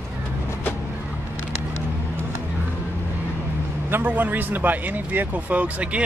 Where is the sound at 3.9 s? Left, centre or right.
Right.